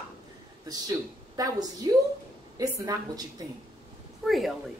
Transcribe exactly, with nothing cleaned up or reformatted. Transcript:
The shoe. That was you? It's not what you think. Really?